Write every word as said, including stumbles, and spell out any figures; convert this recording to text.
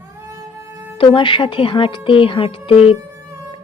তোমার সাথে হাঁটতে হাঁটতে।